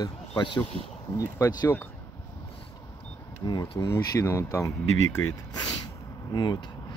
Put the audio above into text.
Подсек, не подсек. Вот, у мужчины он там бибикает. Вот.